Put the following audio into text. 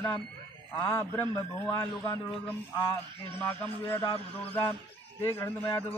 आ ब्रह्म भगवान लोकांतरोगम आ अस्माकं वेदापदोर्दां ते ग्रहणमया।